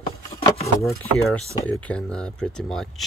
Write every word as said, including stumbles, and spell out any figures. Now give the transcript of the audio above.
will work here, so you can uh, pretty much.